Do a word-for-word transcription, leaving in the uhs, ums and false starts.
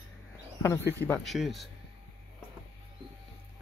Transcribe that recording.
hundred fifty bucks shoes.